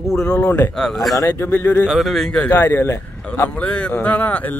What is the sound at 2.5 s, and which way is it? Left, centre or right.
Speech, left.